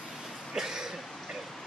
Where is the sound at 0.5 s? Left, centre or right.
Centre.